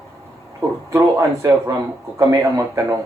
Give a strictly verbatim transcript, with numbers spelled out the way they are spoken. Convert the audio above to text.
Or true answer from kung kami ang magtanong.